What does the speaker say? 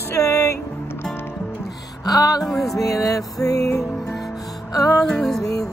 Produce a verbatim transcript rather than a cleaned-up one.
I'll always be there for you. I'll always be.